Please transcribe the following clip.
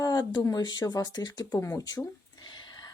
Думаю, що вас трішки помучу.